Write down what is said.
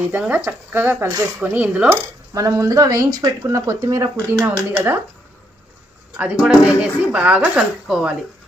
ఈ విధంగా చక్కగా కలిపేసుకొని ఇందులో మనం ముందుగా వేయించి పెట్టుకున్న కొత్తిమీర పుదీనా ఉంది కదా, అది కూడా వేసేసి బాగా కలుపుకోవాలి.